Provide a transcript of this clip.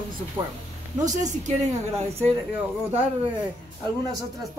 Su pueblo. No sé si quieren agradecer o dar algunas otras.